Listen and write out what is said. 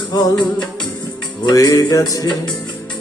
খল হয়ে গেছে।